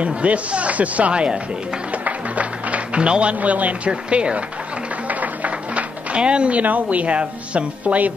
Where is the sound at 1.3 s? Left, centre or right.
Right.